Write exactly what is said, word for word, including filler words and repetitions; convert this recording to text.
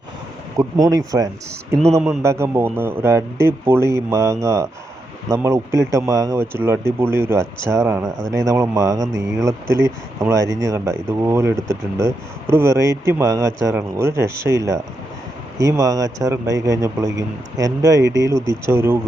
Good morning friends, ഇന്ന് നമ്മൾ ഉണ്ടാക്കാൻ പോകുന്ന ഒരു അടിപൊളി മാങ്ങ, നമ്മൾ ഉപ്പിലിട്ട മാങ്ങ വെച്ചുള്ള അടിപൊളി ഒരു അച്ചാറാണ്. അതിനെ നമ്മൾ മാങ്ങ നീളത്തിൽ നമ്മൾ അരിഞ്ഞ് കണ്ട ഇതുപോലെ എടുത്തിട്ടുണ്ട്. ഒരു വെറൈറ്റി മാങ്ങ അച്ചാറാണ്, ഒരു രക്ഷയില്ല. ഈ മാങ്ങ അച്ചാർ ഉണ്ടാക്കി കഴിഞ്ഞപ്പോഴേക്കും എൻ്റെ ഐഡിയയിൽ ഉദിച്ച ഒരു.